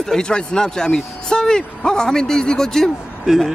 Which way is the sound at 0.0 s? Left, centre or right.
Centre.